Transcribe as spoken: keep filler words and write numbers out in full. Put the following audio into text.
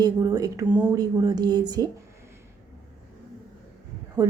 গুঁড়ো, একটু মৌরি গুঁড়ো দিয়েছি।